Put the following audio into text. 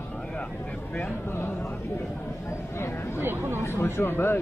这也不能。